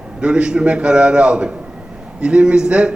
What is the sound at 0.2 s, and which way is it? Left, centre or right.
A man's voice, right.